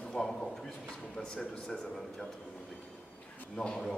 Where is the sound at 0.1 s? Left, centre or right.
Centre.